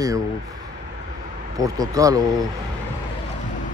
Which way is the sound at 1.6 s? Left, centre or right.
Centre.